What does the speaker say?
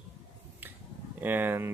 And